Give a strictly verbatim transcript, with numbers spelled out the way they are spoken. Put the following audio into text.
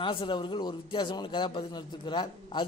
நாசர் அவர்கள் ஒரு வித்தியாசமான கதாபாத்திரம் நடித்திருக்கிறார். அது.